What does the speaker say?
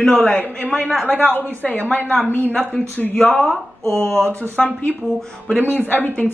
You know, like, it might not, like I always say, it might not mean nothing to y'all or to some people, but it means everything.